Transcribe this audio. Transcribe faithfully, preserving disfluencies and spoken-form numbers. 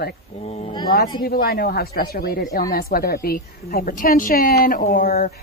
Lots of people I know have stress-related illness, whether it be hypertension or